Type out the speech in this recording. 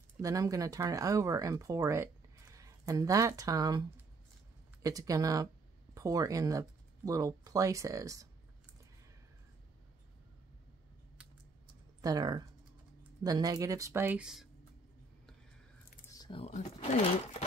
Then I'm going to turn it over and pour it. And that time it's going to pour in the little places that are the negative space. So I think